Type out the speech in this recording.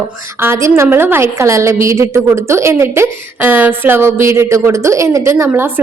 ആദ്യം നമ്മൾ വൈറ്റ് കളറിലെ ബീഡ് ഇട്ട് കൊടുത്തു, എന്നിട്ട് ഫ്ലവർ ബീഡ് ഇട്ട് കൊടുത്തു, എന്നിട്ട് നമ്മൾ ആ